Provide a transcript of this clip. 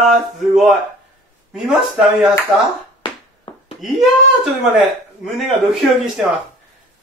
ー、すごい。見ました見ました。いやー、ちょっと今ね、胸がドキドキしてます。